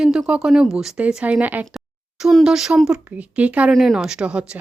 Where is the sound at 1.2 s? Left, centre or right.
Right.